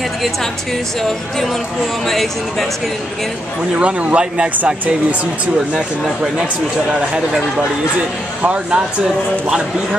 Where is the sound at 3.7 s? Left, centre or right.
Right.